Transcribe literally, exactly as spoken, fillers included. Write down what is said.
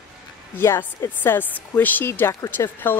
Yes, it says squishy decorative pillow.